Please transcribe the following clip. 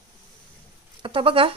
आता बघा.